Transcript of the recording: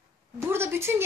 Burada bütün